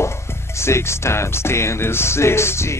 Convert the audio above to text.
6 times 10 is 60.